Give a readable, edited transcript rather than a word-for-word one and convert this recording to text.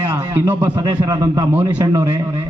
ಇನ್ನೊಬ್ಬ ಸದಸ್ಯರಾದಂಥ ಮೌನೇಶ್ ಅಣ್ಣವರೇ.